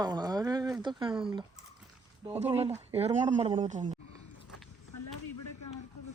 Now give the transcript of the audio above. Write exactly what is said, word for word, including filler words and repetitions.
ഒരു ഇതൊക്കെ ആണല്ലോ, അതുള്ളല്ലോ. ഏറുമാടം പോലെ പണിതിട്ടുണ്ട്. അല്ലാതെ ഇവിടെ.